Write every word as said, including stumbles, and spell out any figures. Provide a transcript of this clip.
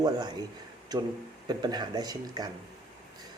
ไหลจนเป็นปัญหาได้เช่นกัน